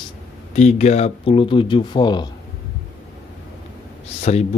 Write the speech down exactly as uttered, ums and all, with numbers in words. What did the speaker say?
tiga puluh tujuh volt seribu.